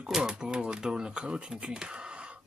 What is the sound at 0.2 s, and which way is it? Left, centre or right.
Speech, centre.